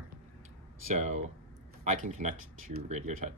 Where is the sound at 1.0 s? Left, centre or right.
Right.